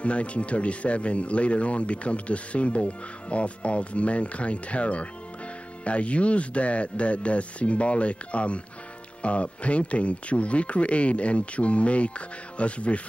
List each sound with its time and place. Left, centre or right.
0.0 s speech: left